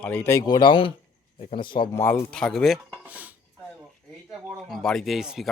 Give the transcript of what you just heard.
আর এইটাই গোডাউন, এখানে সব মাল থাকবে। বাড়িতে স্পিকার।